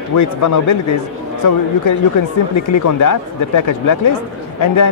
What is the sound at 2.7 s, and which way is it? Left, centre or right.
Speech, left.